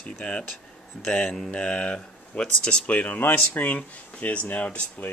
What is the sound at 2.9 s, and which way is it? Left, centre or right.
Speech, left.